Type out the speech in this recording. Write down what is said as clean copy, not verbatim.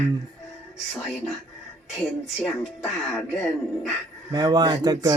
所以呢，天降大任呐， แม้ว่าจะเกิ